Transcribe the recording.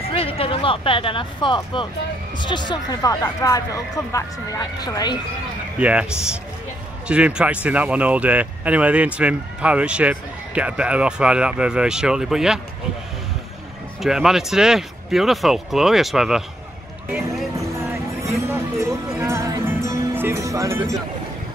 It's really good, a lot better than I thought, but it's just something about that ride that'll come back to me actually. Yes. She's been practicing that one all day. Anyway, the Intamin Pirate Ship, get a better off ride of that very, very shortly. But yeah, Drayton Manor today, beautiful, glorious weather. See if it's fine a bit.